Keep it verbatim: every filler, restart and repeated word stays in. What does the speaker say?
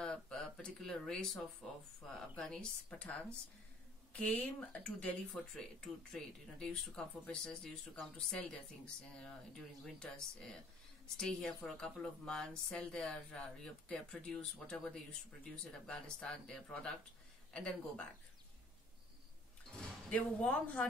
A particular race of, of uh, Afghanis, Pathans, came to Delhi for trade. To trade, you know, they used to come for business. They used to come to sell their things, you know, during winters. Uh, stay here for a couple of months, sell their uh, their produce, whatever they used to produce in Afghanistan, their product, and then go back. They were warm-hearted.